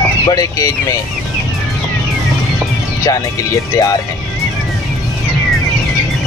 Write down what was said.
बड़े केज में जाने के लिए तैयार हैं।